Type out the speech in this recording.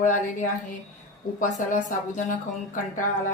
आलेली आहे. उपासाला साबुदाणा खाऊन कंटाळा आला.